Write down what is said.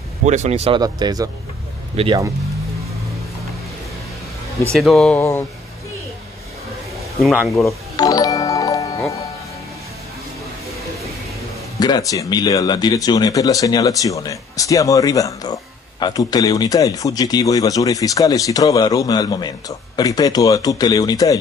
Oppure sono in sala d'attesa. Vediamo. Mi siedo in un angolo. Oh. Grazie mille alla direzione per la segnalazione. Stiamo arrivando. A tutte le unità il fuggitivo evasore fiscale si trova a Roma al momento. Ripeto, a tutte le unità.